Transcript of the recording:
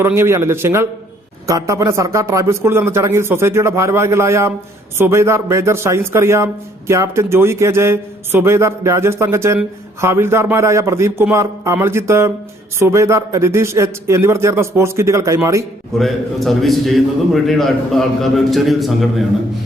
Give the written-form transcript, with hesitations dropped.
തുടങ്ങിയവയാണ് ലക്ഷ്യങ്ങൾ. കട്ടപ്പന സർക്കാർ ട്രൈബൽ സ്കൂളിൽ നടന്ന ചടങ്ങിൽ സൊസൈറ്റിയുടെ ഭാരവാഹികളായ subedar major Shine Scaria, captain Joy KJ, Subedar Rajesh Thankachan, ഹവിൽദാർമാരായ Pradeep Kumar, Amaljith, subedar Ratheesh H എന്നിവർ ചേർന്ന സ്പോർട്സ് കിറ്റുകൾ കൈമാറി. കുറെ സർവീസ് ചെയ്യുന്നതും റിട്ടയർഡ് ആയിട്ടുള്ള ആൾക്കാരുടെ ഒരു ചെറിയൊരു സംഘടനയാണ്.